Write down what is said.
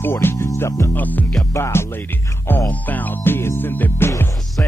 40 stepped to us and got violated. All found dead in their beds.